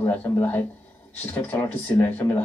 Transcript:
Ka mid ahayd shirkad kaloo Diesel ay ka mid.